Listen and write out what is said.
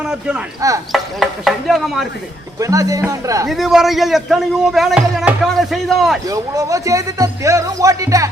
அர்ஜுனன், எனக்கு சந்தேகமா இருக்குது. இப்ப என்ன செய்யணும்ன்ற? இதுவரையில் எத்தனையோ வேலைகள் எனக்காக செய்தாய். எவ்வளவோ செய்துட்ட, தேரும் ஓட்டிட்டேன்.